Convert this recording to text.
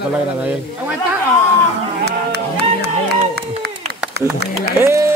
La grana él. ¡Aguanta!